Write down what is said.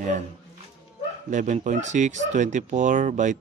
Ayan. 11.6, 24 by